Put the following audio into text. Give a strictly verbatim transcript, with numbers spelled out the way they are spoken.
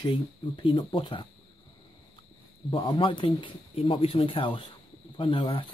With peanut butter. But I might think it might be something else. If I know, I have to.